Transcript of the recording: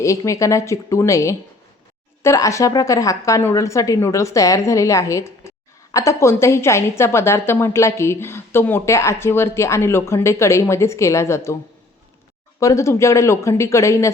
एकमेकांना चिकटू नये. तर अशा प्रकारे हक्का नूडल्ससाठी नूडल्स तयार झालेले आहेत. आता कोणताही चायनीजचा पदार्थ म्हटला की तो मोठ्या आचेवरती आणि लोखंडी कढईमध्येच केला जातो. परंतु तुमच्याकडे लोखंडी कढई.